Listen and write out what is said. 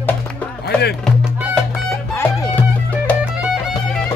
Haydi. Haydi.